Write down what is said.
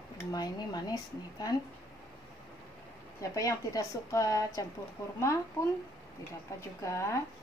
Kurma ini manis nih kan. Siapa yang tidak suka campur kurma pun tidak apa juga.